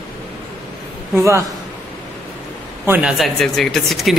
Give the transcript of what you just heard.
বাহ, ও না, যাক যাক যাক, এটা ছিটকিনি।